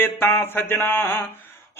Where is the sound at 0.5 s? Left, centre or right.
Left.